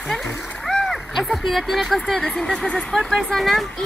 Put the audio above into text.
Esta actividad tiene costo de 200 pesos por persona y